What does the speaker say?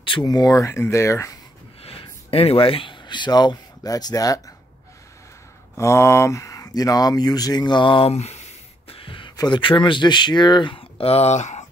Two more in there. Anyway, so that's that. You know, I'm using, for the trimmers this year,